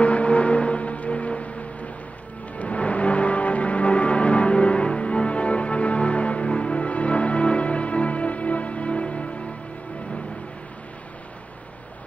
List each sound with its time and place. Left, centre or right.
0.0 s music: left